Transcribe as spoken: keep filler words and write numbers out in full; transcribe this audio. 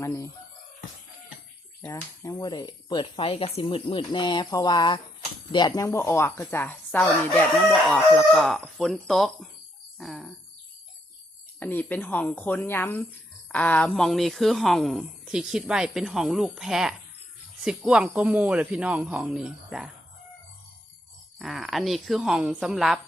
อันนี้ นะยังบ่ได้เปิดไฟก็สิมืดมืดๆแน่ เพราะว่าแดดยังบ่ออกก็จ้ะเช้านี้แดดยังบ่ออกแล้วก็ฝนตก อ่า อันนี้เป็นห้องคนย้ำอ่าหม่องนี้คือห้องที่คิดไว้เป็นห้องลูกแพะ สิกว้างก็มูเลยพี่น้องห้องนี้จ้ะ อ่า อันนี้คือห้องสำหรับ